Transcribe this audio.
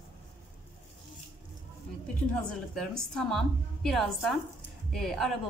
Evet, bütün hazırlıklarımız tamam. Birazdan araba.